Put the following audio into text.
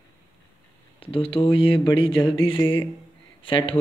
तो दोस्तों ये बड़ी जल्दी से सेट हो।